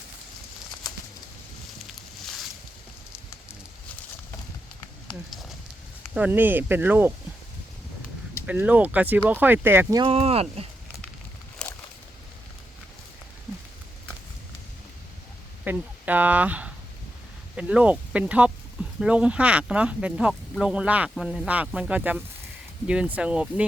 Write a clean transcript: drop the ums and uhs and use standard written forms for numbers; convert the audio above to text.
ต้นนี้เป็นโรค เป็นโรคก็สิบ่ค่อยแตกยอด เป็นโรคเป็นท็อปลงหากเนาะเป็นท็อปลงรากมันรากมันก็จะ ยืนสงบนิ่ง